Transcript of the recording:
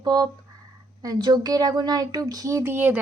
যজ্ঞের আগুনে আর একটু ঘি দিয়ে।